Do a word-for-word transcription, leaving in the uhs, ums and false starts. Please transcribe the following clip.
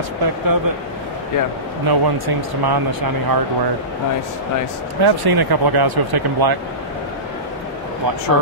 Aspect of it. Yeah. No one seems to mind the shiny hardware. Nice, nice. I have seen a couple of guys who have taken black, like Sure.